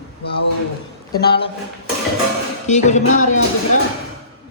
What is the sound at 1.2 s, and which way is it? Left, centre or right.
Speech, left.